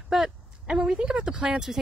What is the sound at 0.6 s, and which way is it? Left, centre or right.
Speech, centre.